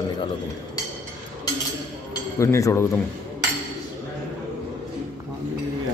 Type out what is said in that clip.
निकालो तुम, कुछ नहीं छोड़ोगे तुम।